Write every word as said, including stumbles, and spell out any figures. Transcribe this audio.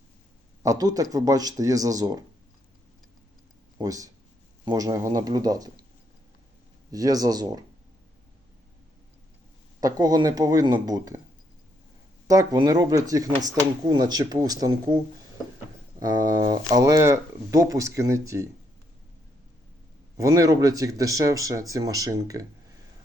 А тут, як ви бачите, є зазор. Ось, можна його наблюдати. Є зазор. Такого не повинно бути. Так, вони роблять їх на станку, на Ч П У станку, але допуски не ті. Вони роблять їх дешевше, ці машинки.